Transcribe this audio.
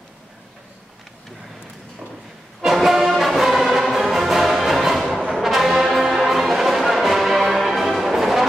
(no speech)